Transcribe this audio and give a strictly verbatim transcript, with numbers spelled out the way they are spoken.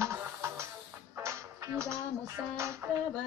Y vamos a grabar.